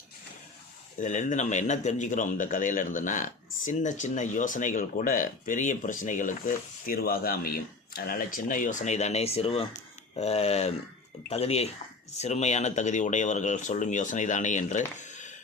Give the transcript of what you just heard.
இதிலிருந்து நம்ம என்ன தெரிஞ்சுக்கிறோம் இந்த கதையிலிருந்துன்னா, சின்ன சின்ன யோசனைகள் கூட பெரிய பிரச்சனைகளுக்கு தீர்வாக அமையும். அதனால் சின்ன யோசனை தானே, தகுதியை சிறுமையான தகுதி உடையவர்கள் சொல்லும் யோசனை தானே என்று.